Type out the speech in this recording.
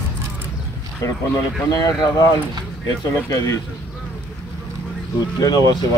Pero cuando le ponen el radar, eso es lo que dice. Usted no se va.